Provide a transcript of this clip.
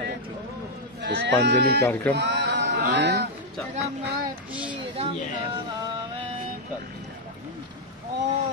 पुष्पांजलि कार्यक्रम।